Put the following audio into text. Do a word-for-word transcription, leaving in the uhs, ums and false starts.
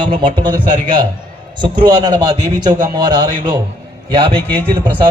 మొట్టమొదటిసారిగా శుక్రవారం నాడు మా దేవీ చౌక్ అమ్మవారి ఆలయంలో యాభై కేజీలు ప్రసాదం.